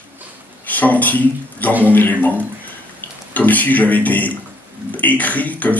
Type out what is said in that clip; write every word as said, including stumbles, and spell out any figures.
Senti dans mon élément, comme si j'avais été écrit, comme